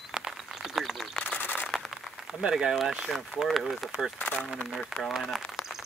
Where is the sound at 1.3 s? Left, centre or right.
Left.